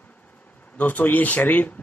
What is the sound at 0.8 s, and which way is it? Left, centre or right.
Speech, left.